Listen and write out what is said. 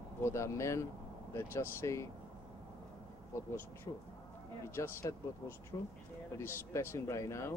What a man that just say what was true. He just said what was true, what is passing right now.